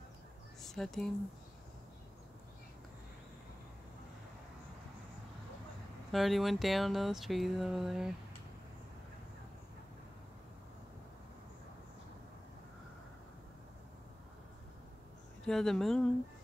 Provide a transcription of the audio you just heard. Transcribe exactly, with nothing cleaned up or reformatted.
Setting. Already went down those trees over there. We do have the moon.